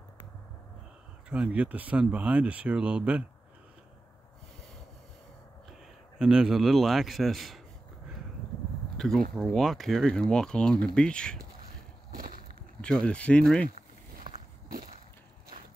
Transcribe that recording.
Trying to get the sun behind us here a little bit. And there's a little access to go for a walk here. You can walk along the beach, enjoy the scenery.